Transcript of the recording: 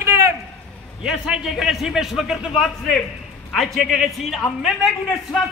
Եմ։ Ես այդ եկեղեցիի մէջ մկրտուած եմ։ Այդ եկեղեցին ամէն մէկ ունեցուածք։